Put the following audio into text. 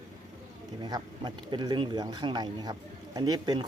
เห็นไหมครับ มันเป็นเหลืองๆข้างในนี่ครับ อันนี้เป็น